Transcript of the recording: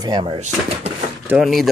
Hammers. Don't need